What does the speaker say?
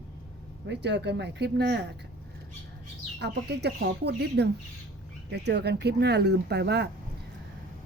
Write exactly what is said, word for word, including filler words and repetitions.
ไว้เจอกันใหม่คลิปหน้า เอาป้ากิ๊กจะขอพูดนิดนึง จะเจอกันคลิปหน้าลืมไปว่า